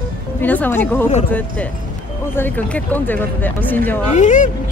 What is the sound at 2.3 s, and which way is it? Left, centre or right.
Speech, centre.